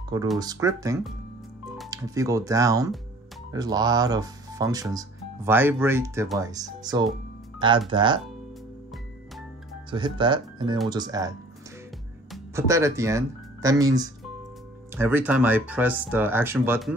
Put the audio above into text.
Go to scripting. If you go down, there's a lot of functions. Vibrate device. So add that. So hit that and then we'll just add. Put that at the end. That means every time I press the action button,